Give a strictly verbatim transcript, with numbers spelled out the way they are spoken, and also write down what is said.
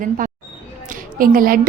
எங்கள் லட்டு.